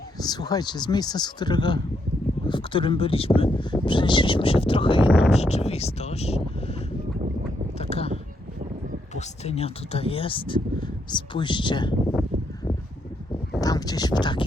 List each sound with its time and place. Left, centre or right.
0.2 s speech: centre
7.8 s a sound: centre
9.1 s speech: left
13.6 s speech: centre